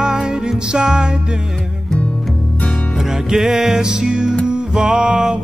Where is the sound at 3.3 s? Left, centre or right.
Centre.